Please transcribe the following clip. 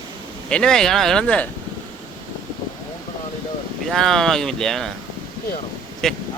என்னவே காணா கிடந்த விதானமாகும் இல்லையா? சரி.